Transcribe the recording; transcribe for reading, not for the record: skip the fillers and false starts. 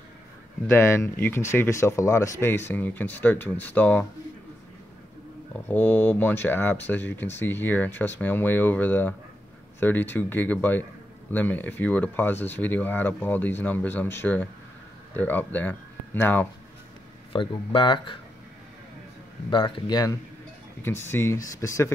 Then you can save yourself a lot of space and you can start to install a whole bunch of apps, as you can see here. Trust me, I'm way over the 32 gigabyte limit. If you were to pause this video, add up all these numbers, I'm sure they're up there. Now, if I go back again, you can see specific.